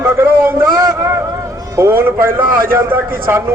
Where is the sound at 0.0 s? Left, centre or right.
Right.